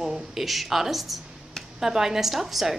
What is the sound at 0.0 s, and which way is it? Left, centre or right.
A woman's voice, centre.